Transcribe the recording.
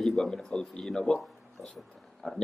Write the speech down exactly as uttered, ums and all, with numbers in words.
wa min khalfihi napa rasada.